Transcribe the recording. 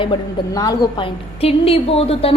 రాయబడి ఉంటుంది. నాలుగో పాయింట్, తిండిబోతుతనం.